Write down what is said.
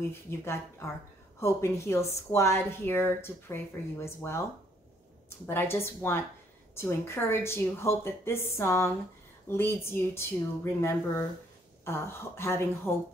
You've got our Hope and Heal squad here to pray for you as well. But I just want to encourage you, hope that this song leads you to remember having hope.